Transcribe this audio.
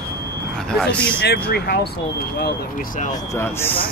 This will be in every household as well that we sell. That's